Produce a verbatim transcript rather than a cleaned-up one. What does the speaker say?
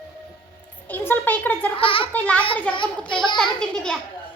ಇನ್ನು ಸ್ವಲ್ಪ ಈ ಕಡೆ ಜರ್ಕೊಂಡು ಕುತ್ಕೊ, ಇಲ್ಲ ಆ ಕಡೆ ಜರ್ಕೊಂಡು ಕುತ್ಕೊ. ಇವಾಗ ತಾನೇ ತಿಂದಿದ್ಯಾ?